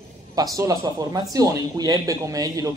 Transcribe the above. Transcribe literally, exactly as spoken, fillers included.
Passò la sua formazione, in cui ebbe, come egli lo